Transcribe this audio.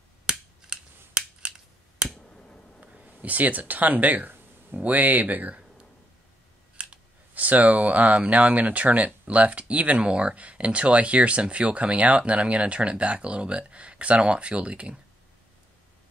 You see it's a ton bigger, way bigger. So now I'm going to turn it left even more until I hear some fuel coming out, and then I'm going to turn it back a little bit because I don't want fuel leaking.